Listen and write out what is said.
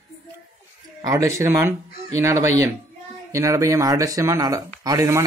আর ড্যাশের মান NR by M, NR by M R ড্যাশের মান, আর এর মান।